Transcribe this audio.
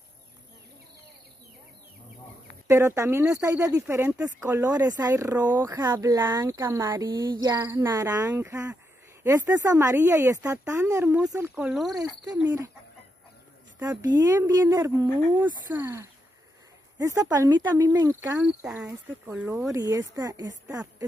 Pero también está ahí de diferentes colores. Hay roja, blanca, amarilla, naranja. Esta es amarilla y está tan hermoso el color este, mire. Está bien, bien hermosa. Esta palmita a mí me encanta, este color y esta.